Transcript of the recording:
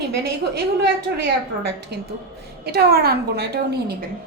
নেবেন। এগুলো একটা রেয়ার প্রোডাক্ট কিন্তু, এটাও আর আনবো না, এটাও নিয়ে নেবেন।